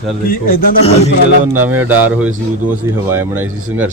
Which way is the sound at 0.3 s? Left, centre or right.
Left.